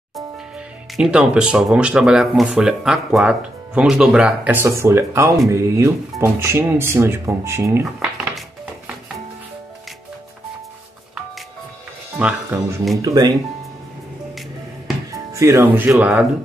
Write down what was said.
Então, pessoal, vamos trabalhar com uma folha A4. Vamos dobrar essa folha ao meio, pontinho em cima de pontinha. Marcamos muito bem. Viramos de lado.